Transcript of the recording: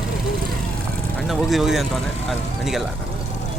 ಅಣ್ಣ ಹೋಗ್ದಿ ಹೋಗ್ದಿ ಅಂತವನೆ, ಅದು ನನಗೆಲ್ಲ.